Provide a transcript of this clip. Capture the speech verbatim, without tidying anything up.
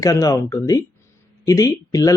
అధికంగా ఉంటుంది. ఇది పిల్లల.